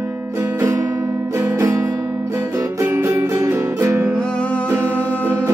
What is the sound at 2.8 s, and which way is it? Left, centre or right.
Music, right.